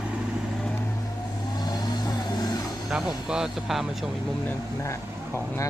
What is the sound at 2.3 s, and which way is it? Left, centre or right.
Vehicle, left.